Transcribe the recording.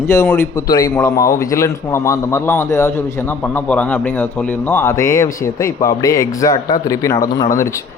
லஞ்ச ஒழிப்புத்துறை மூலமாகவோ விஜிலன்ஸ் மூலமாக அந்த மாதிரிலாம் வந்து ஏதாச்சும் ஒரு விஷயம் தான் பண்ண போகிறாங்க அப்படிங்கிறத சொல்லியிருந்தோம். அதே விஷயத்தை இப்போ அப்படியே எக்ஸாக்டாக திருப்பி நடந்துருச்சு.